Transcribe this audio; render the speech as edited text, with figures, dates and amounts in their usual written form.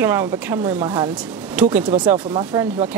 Around with a camera in my hand, talking to myself, and my friend who I came